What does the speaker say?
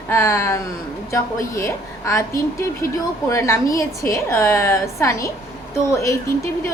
যখন তিনটে ভিডিও করে নামিয়েছে সানি। তো এই তিনটে ভিডিও।